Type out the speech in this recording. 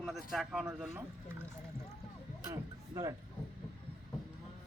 ওনাদের চা খাওয়ানোর জন্য। ধরেন।